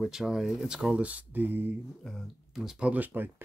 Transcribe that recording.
It's called it was published by